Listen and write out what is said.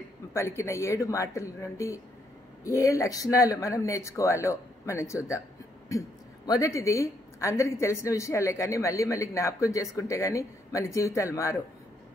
పలికిన 7 మాటల నుండి ఏ లక్షణాలు మనం నేర్చుకోవాలో మనం చూద్దాం. మొదటిది అందరికీ తెలిసిన విషయాలే, కానీ మళ్ళీ మళ్ళీ జ్ఞాపకం చేసుకుంటే కానీ మన జీవితాలు మారు.